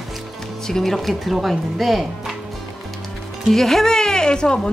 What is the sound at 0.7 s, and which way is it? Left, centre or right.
Speech, centre.